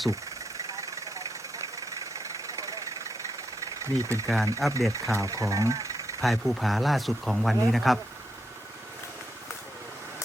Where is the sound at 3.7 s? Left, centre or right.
Right.